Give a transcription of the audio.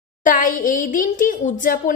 তাই এই দিনটি উদযাপন।